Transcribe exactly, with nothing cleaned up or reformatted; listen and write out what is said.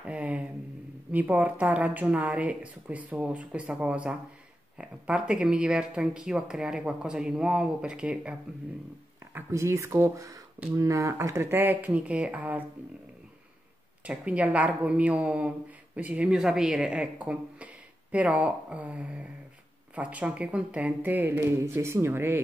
eh, mi porta a ragionare su questo, su questa cosa. Eh, a parte che mi diverto anch'io a creare qualcosa di nuovo, perché eh, acquisisco un, altre tecniche, a, cioè quindi allargo il mio, come si dice, il mio sapere, ecco. Però eh, faccio anche contente le, le signore.